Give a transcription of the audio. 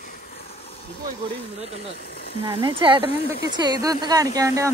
ഞാൻ ചേട്ടൻ എന്തൊക്കെ ചെയ്തു എന്ന് കാണിക്കാൻ വേണ്ടി.